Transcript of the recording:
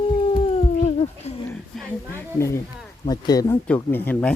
นี่มาเจอน้องจุกนี่เห็นไหม